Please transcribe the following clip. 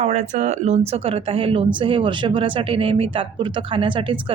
आवळ्याचं लोणचं करत आहे. लोणचं हे वर्षभरासाठी नेहमी तात्पुरतं खाण्यासाठीच.